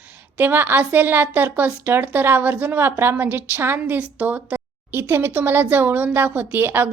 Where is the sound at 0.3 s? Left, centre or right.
Right.